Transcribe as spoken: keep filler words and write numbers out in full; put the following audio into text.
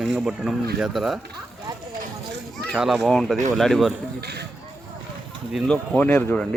లింగపట్నం జాతర చాలా బాగుంటుంది. లాడిబార్ దీనిలో కోనేరు చూడండి.